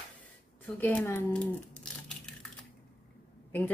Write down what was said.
두 개만.